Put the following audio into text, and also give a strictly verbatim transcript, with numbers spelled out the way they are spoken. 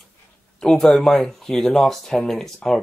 Although, mind you, the last ten minutes are